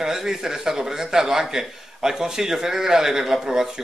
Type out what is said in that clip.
Svizzera è stato presentato anche al Consiglio federale per l'approvazione.